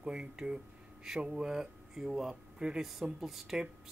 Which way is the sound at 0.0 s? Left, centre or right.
Centre.